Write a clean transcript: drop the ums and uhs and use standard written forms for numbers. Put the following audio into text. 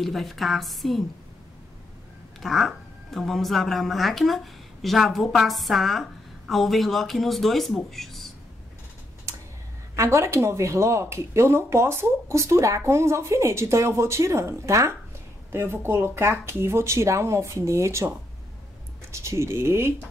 Ele vai ficar assim, tá? Então, vamos lá pra máquina. Já vou passar a overlock nos dois bochos. Agora, aqui no overlock, eu não posso costurar com os alfinetes, então eu vou tirando, tá? Então, eu vou colocar aqui, vou tirar um alfinete, ó. Tirei.